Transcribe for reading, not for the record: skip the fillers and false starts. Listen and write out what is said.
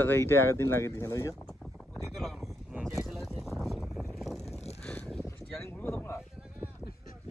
এইটা আগের দিন লাগিয়ে দিয়েছিল, ওই যে। স্টিয়ারিং ঘুরবে তোমরা।